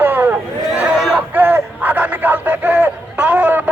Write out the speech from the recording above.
সেই লক্ষ্যে আগামীকাল থেকে দল।